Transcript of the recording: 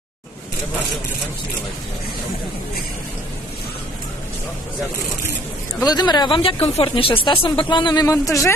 Треба вже монтувати. Володимире, а вам як комфортніше, Стасом Бакланом і монтаже?